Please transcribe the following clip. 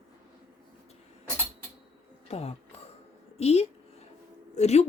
Так, і